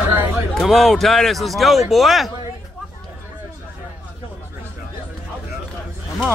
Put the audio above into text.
Come on, Titus. Let's go, boy. Come on.